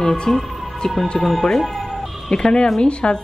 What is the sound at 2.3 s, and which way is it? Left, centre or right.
Speech, left.